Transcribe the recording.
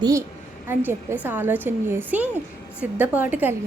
అని చెప్పేసి ఆలోచన చేసి సిద్ధపాటు కలిగి.